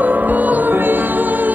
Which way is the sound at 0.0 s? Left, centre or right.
Right.